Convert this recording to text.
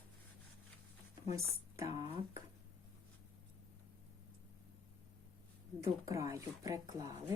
Ось так. До краю приклали.